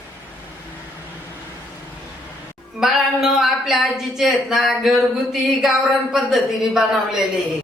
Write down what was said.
बाळांनो, आपल्या आजीचे आहेत ना घरगुती गावरान पद्धतीने बनवलेले.